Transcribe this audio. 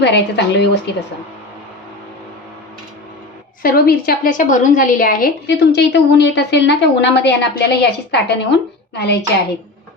भरायचं चांगलं व्यवस्थित असं. सर्व मिरच्या आपल्या अशा भरून झालेल्या आहेत. ते तुमच्या इथं ऊन येत असेल ना, त्या उन्हामध्ये यांना आपल्याला ही अशीच ताटं नेऊन घालायची आहेत.